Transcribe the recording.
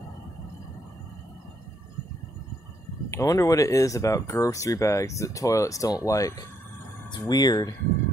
I wonder what it is about grocery bags that toilets don't like. It's weird.